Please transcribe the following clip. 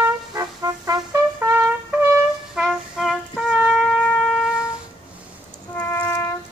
(no speech)